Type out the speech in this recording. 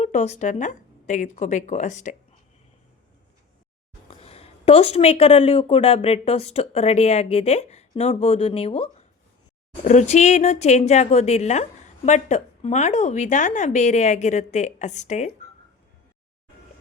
ಟೋಸ್ಟರ್ನ ತೆಗೆದುಕೋಬೇಕು ಅಷ್ಟೆ. ಟೋಸ್ಟ್ ಮೇಕರಲ್ಲಿಯೂ ಕೂಡ bread toast ರೆಡಿಯಾಗಿದೆ, ನೋಡ್ಬೋದು ನೀವು. ರುಚಿ ಏನು ಚೇಂಜ್ ಆಗೋದಿಲ್ಲ, ಬಟ್ ಮಾಡೋ ವಿಧಾನ ಬೇರೆಯಾಗಿರುತ್ತೆ ಅಷ್ಟೇ.